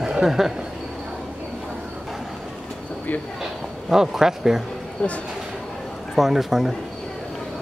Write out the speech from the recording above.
Beer. Oh, craft beer. Yes. 400, 400.